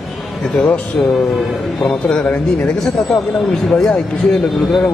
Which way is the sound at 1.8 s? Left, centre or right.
Centre.